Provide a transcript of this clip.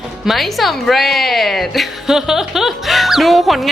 ไม่สำเร็จ ดูผลง